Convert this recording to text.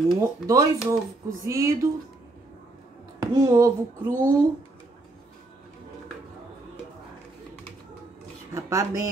Dois ovos cozidos, um ovo cru. Rapar bem.